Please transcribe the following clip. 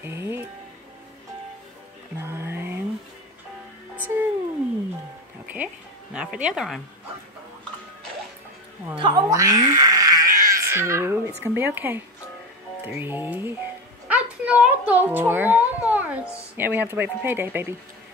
8, 9, 10. Okay, now for the other arm. 1, 2, it's gonna be okay. 3, I cannot go to Walmart. Yeah, we have to wait for payday, baby.